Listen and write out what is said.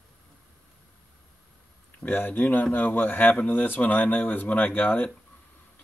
Yeah, I do not know what happened to this one. I know is when I got it,